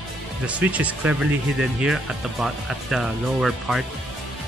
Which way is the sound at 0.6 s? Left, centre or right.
Centre.